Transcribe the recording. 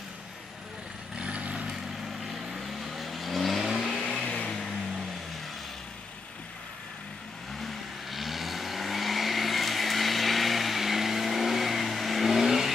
(no speech)